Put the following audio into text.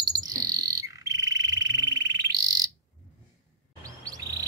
(no speech)